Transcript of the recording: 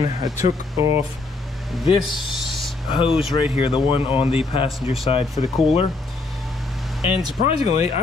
I took off this hose right here, the one on the passenger side for the cooler. And surprisingly, I